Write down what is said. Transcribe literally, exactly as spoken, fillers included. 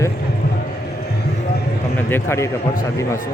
તમને દેખાડીએ કે પ્રસાદીમાં શું.